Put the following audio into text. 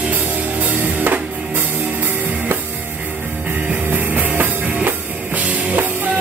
(no speech)